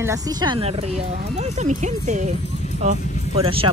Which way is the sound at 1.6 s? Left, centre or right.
Right.